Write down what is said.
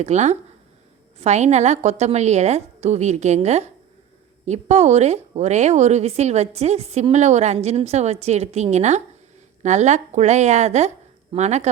ஃபைனலாக கொத்தமல்லி இலை தூவிருக்கேங்க. இப்போ ஒரே ஒரு விசில் வச்சு சிம்மில் ஒரு 5 நிமிஷம் வச்சு எடுத்திங்கன்னா நல்லா குழையாத மணக்க.